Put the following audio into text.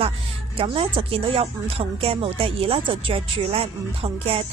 啦，咁呢就見到有唔同嘅模特兒啦，就着住呢唔同嘅。